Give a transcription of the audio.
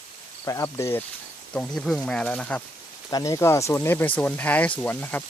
ไปอัปเดตตรงที่พึ่งมาแล้วนะครับ ตอนนี้ก็โซนนี้เป็นโซนท้ายสวนนะครับ